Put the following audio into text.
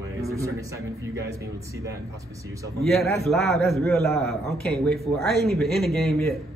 Is there certain excitement for you guys being able to see that and possibly see yourself on Yeah, that's live. That's real live. I can't wait for it. I ain't even in the game yet.